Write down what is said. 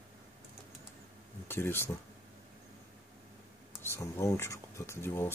Интересно, сам лаунчер куда-то девался.